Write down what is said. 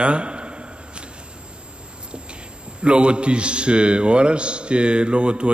Λόγω της ώρας και λόγω του